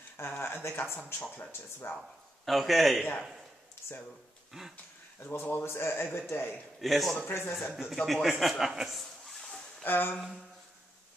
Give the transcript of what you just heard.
And they got some chocolate as well. Okay. Yeah. So it was always a good day for the prisoners and the boys as well.